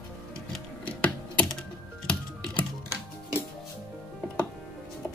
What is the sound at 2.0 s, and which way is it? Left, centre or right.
Typing, centre.